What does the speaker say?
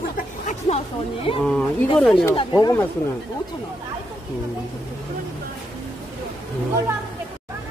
같이 나왔어, 언니. 이거는요, 고구마 수는. 5,000원.